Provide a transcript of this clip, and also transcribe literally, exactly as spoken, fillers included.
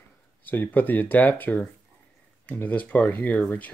So you put the adapter into this part here, which